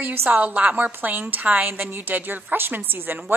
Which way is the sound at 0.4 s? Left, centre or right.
Right.